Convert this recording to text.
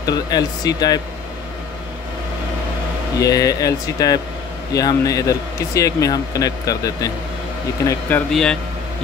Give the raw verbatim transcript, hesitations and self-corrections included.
L C type, ये है L C type. ये हमने इधर किसी एक में हम कनेक्ट कर देते हैं। ये कनेक्ट कर दिया है।